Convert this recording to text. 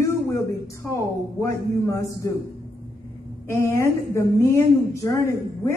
You will be told what you must do. And the men who journeyed with